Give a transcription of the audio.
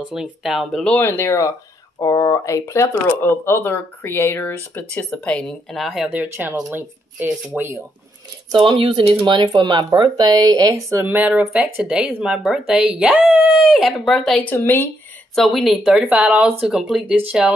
Links down below, and there are a plethora of other creators participating, and I'll have their channel linked as well. So I'm using this money for my birthday. As a matter of fact, today is my birthday. Yay! Happy birthday to me. So we need $35 to complete this challenge.